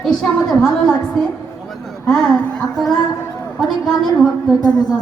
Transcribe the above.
এসে আমাদের ভালো লাগছে। হ্যাঁ, আপনারা অনেক গানের ভক্ত, এটা বোঝা।